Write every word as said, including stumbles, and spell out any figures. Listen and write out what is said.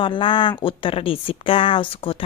อนล่าง อุตรดิตถ์ สิบเก้า สุโข